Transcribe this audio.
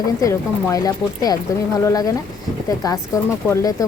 কিন্তু এরকম ময়লা পড়তে একদমই ভালো লাগে না। তো কাজকর্ম করলে তো।